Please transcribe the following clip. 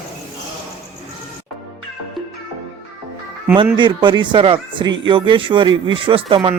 मंदिर परिसरात श्री योगेश्वरी विश्वस्त.